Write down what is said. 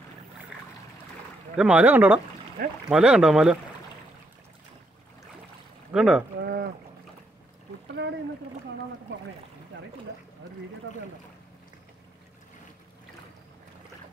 മല കണ്ടോടാ? മല കണ്ടോ? മല കണ്ടോ? കുട്ടനാട് എന്ന് ചിലപ്പോൾ കാണാന്നൊക്കെ പറഞ്ഞേ, എനിക്കറിയത്തില്ല. അതൊരു വീഡിയോ കണ്ടോ.